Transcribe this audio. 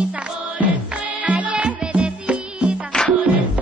Por el suelo. Ay, es verdecita. Por el